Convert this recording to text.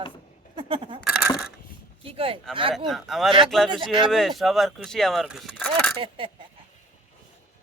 কি কয়? আমার একলা খুশি হবে, সবার খুশি আমার খুশি।